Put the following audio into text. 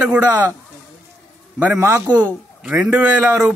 కూడా మరి మాకు 2000.